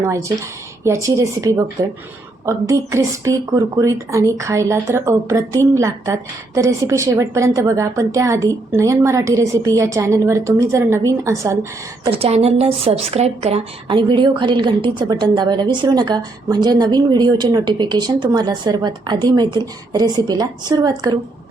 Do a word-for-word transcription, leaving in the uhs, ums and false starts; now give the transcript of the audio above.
बनवायचे याची रेसिपी बघतोय. अगदी क्रिस्पी, कुरकुरीत आणि खायला तर अप्रतिम लागतात. तर रेसिपी शेवटपर्यंत बघा. पण त्याआधी नयन मराठी रेसिपी या चॅनलवर तुम्ही जर नवीन असाल तर चॅनलला सबस्क्राईब करा आणि व्हिडिओ खालील घंटीचं बटन दाबायला विसरू नका, म्हणजे नवीन व्हिडिओचे नोटिफिकेशन तुम्हाला सर्वात आधी मिळतील. रेसिपीला सुरुवात करू.